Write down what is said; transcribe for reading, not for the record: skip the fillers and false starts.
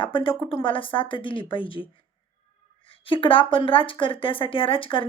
आपण त्या कुटुंबाला साथ दिली पाहिजे. इकडं आपण राजकर्त्यासाठी, ह्या राजकारणी.